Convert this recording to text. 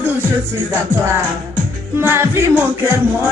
Je suis à toi. Ma vie, mon cœur, mon.